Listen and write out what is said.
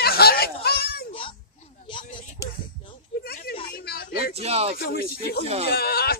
Yep, that's perfect. No, Was that your name out there? Good job, sis. Good job.